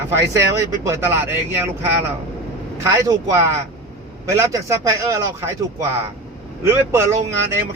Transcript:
ฝ่ายเซลล์ไปเปิดตลาดเองแย่งลูกค้าเรา ขายถูกกว่า ไปรับจากซัพพลายเออร์เราขายถูกกว่า หรือไปเปิดโรงงานเองมา